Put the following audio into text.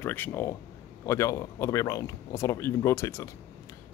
Direction or the other way around, or sort of even rotates it.